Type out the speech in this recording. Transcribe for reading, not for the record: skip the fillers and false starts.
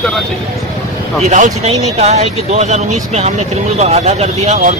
करना चाहिए। जी, राहुल सिन्हा ने कहा है कि 2019 में हमने तृणमूल को आधा कर दिया और।